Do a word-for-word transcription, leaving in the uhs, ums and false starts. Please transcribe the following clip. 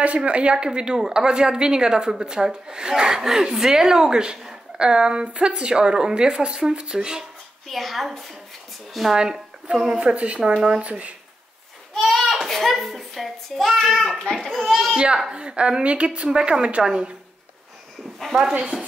Gleiche Jacke wie du, aber sie hat weniger dafür bezahlt. Sehr logisch. Ähm, vierzig Euro und wir fast fünfzig. Wir haben fünfzig. Nein, fünfundvierzig neunundneunzig. fünfundvierzig. Ja, ähm, mir geht's zum Bäcker mit Gianni. Warte, ich...